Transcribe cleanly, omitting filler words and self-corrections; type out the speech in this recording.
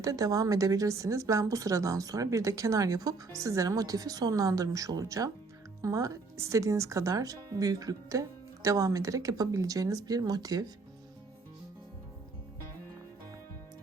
De devam edebilirsiniz. Ben bu sıradan sonra bir de kenar yapıp sizlere motifi sonlandırmış olacağım. Ama istediğiniz kadar büyüklükte devam ederek yapabileceğiniz bir motif.